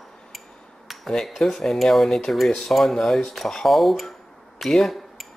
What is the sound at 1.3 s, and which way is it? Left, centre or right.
Speech, centre.